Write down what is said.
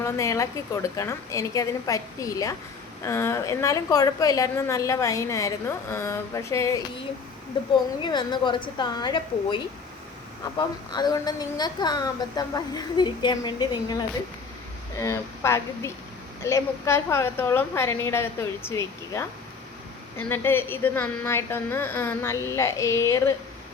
നമ്മളൊന്ന് ഇളക്കി കൊടുക്കണം. എനിക്കതിന് പറ്റിയില്ല. എന്നാലും കുഴപ്പമില്ലായിരുന്നു, നല്ല വൈനായിരുന്നു. പക്ഷേ ഇത് പൊങ്ങി വന്ന് കുറച്ച് താഴെ പോയി. അപ്പം അതുകൊണ്ട് നിങ്ങൾക്ക് ആ അബദ്ധം വരാതിരിക്കാൻ വേണ്ടി നിങ്ങളത് പകുതി അല്ലെ മുക്കാൽ ഭാഗത്തോളം ഭരണിയുടെ അകത്ത് ഒഴിച്ച് വെക്കുക. എന്നിട്ട് ഇത് നന്നായിട്ടൊന്ന് നല്ല എയറ്.